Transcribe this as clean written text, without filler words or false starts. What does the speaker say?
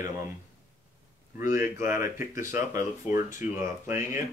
I'm really glad I picked this up. I look forward to playing it.